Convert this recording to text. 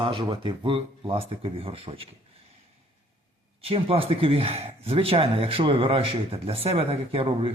Висаджувати в пластикові горшочки. Чим пластикові? Звичайно, якщо ви вирощуєте для себе, так як я роблю,